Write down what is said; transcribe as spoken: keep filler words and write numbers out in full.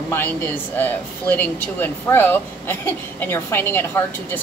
Mind is uh, flitting to and fro and you're finding it hard to just